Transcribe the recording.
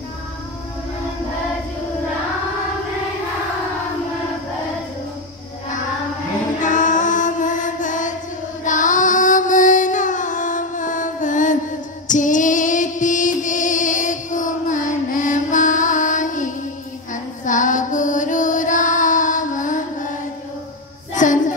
चेति देखो मन माही, हंसा गुरु राम भजो। संत।